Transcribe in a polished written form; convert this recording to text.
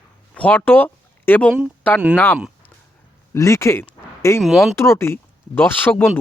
Photo এবং তার নাম লিখে এই মন্ত্রটি দর্শক বন্ধু।